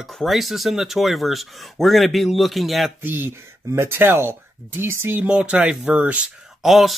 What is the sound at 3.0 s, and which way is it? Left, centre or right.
Speech, right.